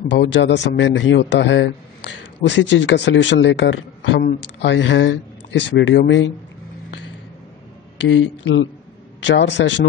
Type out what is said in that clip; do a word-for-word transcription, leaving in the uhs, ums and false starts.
बहुत ज़्यादा समय नहीं होता है। उसी चीज़ का सलूशन लेकर हम आए हैं इस वीडियो में कि चार सेशनों।